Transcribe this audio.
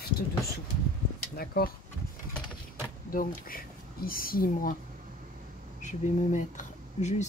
Dessous, d'accord? Donc ici, moi, je vais me mettre juste.